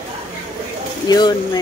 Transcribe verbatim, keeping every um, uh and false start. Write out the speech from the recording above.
Yun, may